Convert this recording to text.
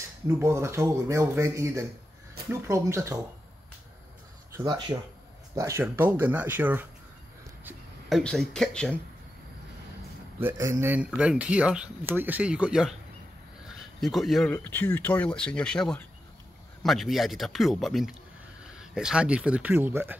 No bother at all, they're well vented and no problems at all. So that's your building, that's your outside kitchen. And then round here, like I say, you've got your two toilets and your shower. Imagine we added a pool, but I mean, it's handy for the pool, but.